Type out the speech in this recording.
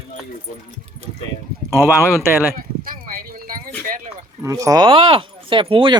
อ๋อวางไว้บนเตเลย ตั้งใหม่นี่มันดังไม่แป๊ดเลยว่ะ พอแสบหูอยู่